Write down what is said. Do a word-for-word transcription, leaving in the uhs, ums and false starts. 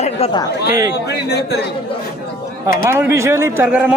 কথা। ঠিক। হ্যাঁ, মানুষ বিষয় হলে ইফতার করে।